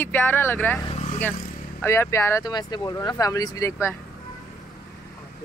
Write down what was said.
प्यारा लग रहा है, ठीक है। अब यार प्यारा तो मैं इसलिए बोल रहा हूँ ना, फैमिलीज भी देख पाए।